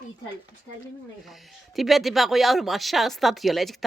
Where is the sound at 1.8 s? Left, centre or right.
Centre.